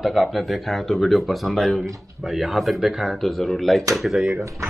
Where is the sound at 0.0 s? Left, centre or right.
Centre.